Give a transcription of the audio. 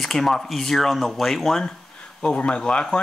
These came off easier on the white one over my black one.